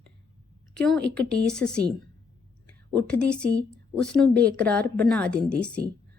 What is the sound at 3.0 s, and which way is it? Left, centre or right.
A woman's voice, centre.